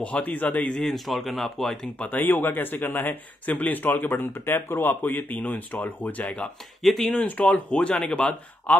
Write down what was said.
बहुत ही ज्यादा इजी है इंस्टॉल करना, आपको I think पता ही होगा कैसे करना है। सिंपली इंस्टॉल के बटन पर टैप करो, आपको ये तीनों इंस्टॉल हो जाएगा। ये तीनों इंस्टॉल हो जाने के बाद।